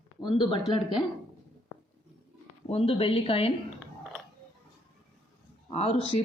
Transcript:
ಒಂದು ಬಟ್ಲಡಿಕೆ, ಒಂದು ಬೆಳ್ಳಿ ಕಾಯಿನ್, 6 ಶ್ರೀ.